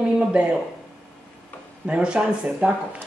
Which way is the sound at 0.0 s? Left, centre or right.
Centre.